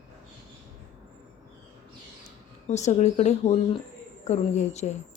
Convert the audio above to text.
व सगळीकडे होल करून घ्यायचे आहे.